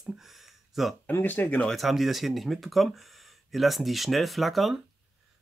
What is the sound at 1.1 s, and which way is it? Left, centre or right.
Speech, left.